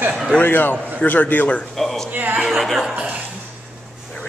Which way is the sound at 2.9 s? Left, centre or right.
Right.